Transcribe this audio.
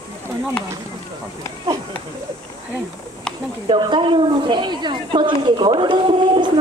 6回の表、栃木ゴールデンブレーブスの。